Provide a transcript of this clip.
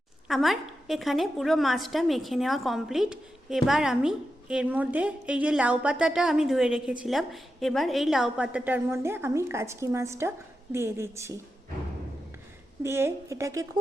আমার এখানে পুরো মাছটা মেখে নেওয়া কমপ্লিট। এবার আমি এর মধ্যে এই যে লাউ পাতাটা আমি ধুয়ে রেখেছিলাম, এবার এই লাউ পাতাটার মধ্যে আমি কাচকি মাছটা দিয়ে দিচ্ছি। দিয়ে এটাকে খুব